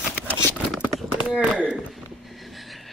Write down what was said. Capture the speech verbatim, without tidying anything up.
Hey.